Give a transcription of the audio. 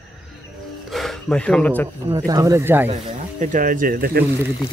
ভাই আমরা তাহলে যাই। এটা এই যে দেখেন মন্দিরের দিকে।